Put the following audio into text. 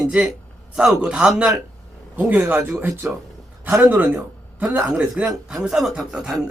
이제 싸우고 다음날 공격해가지고 했죠. 다른 돌은요. 다른 돌은 안 그랬어. 그냥 다음에 싸우면 다음.